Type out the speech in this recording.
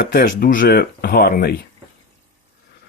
Теж дуже гарний.